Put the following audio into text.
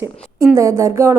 இந்த தர்காவில்.